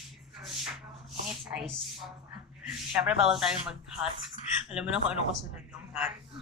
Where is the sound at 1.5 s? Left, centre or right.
Centre.